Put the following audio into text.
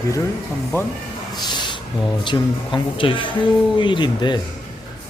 여기를 한번 지금 광복절 휴일인데.